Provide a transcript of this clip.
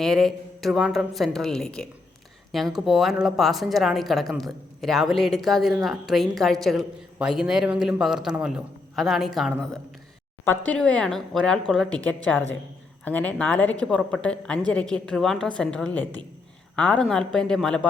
നേരെ ട്രിവാൻഡ്രം സെൻട്രലിലേക്ക്. ഞങ്ങൾക്ക് പോകാനുള്ള പാസഞ്ചറാണ് ഈ കിടക്കുന്നത്. രാവിലെ എടുക്കാതിരുന്ന ട്രെയിൻ കാഴ്ചകൾ വൈകുന്നേരമെങ്കിലും പകർത്തണമല്ലോ, അതാണ് ഈ കാണുന്നത്. 10 രൂപയാണ് ഒരാൾക്കുള്ള ടിക്കറ്റ് ചാർജ്. അങ്ങനെ 4:30-ക്ക് പുറപ്പെട്ട് 5:30-ക്ക് ട്രിവാൻഡ്രം സെൻട്രലിലെത്തി. 6:40-ന്റെ മലബാർ.